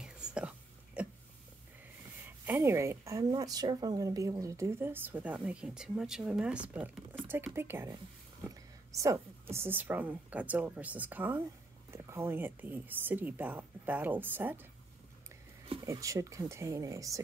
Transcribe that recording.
So, at any rate, I'm not sure if I'm going to be able to do this without making too much of a mess, but let's take a peek at it. So, this is from Godzilla vs. Kong. They're calling it the City Battle Set. It should contain a